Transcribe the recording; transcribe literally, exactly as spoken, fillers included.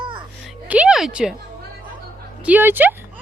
কি হয়েছে? কি হয়েছে?